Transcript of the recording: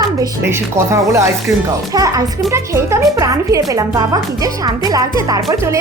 বেশি। বেশি কথা না বলে আইসক্রিম খাও। হ্যাঁ, আইসক্রিমটা খেয়েই তো আমি প্রাণ ফিরে পেলাম। বাবা, কি যে শান্তি লাগছে। তারপর চলে।